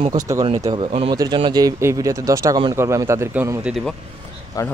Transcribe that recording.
মুখস্থ করে নিতে হবে। অনুমতির জন্য যে এই ভিডিওতে 10টা কমেন্ট করবে আমি তাদেরকে অনুমতি দিব। কারণ।